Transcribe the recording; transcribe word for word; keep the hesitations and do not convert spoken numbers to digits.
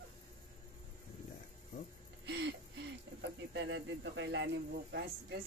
Wala. Oh. Ipakita natin to kay Lani bukas. Kasi